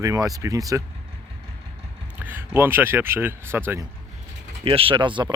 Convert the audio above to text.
Wyjmować z piwnicy. Włączę się przy sadzeniu. Jeszcze raz zapraszam.